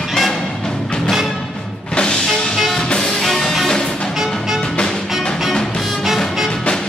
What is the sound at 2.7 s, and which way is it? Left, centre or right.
Music, centre.